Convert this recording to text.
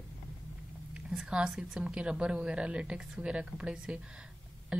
इस ख़ास किस्म के रबर वगैरह, लेटेक्स वगैरह कपड़े से।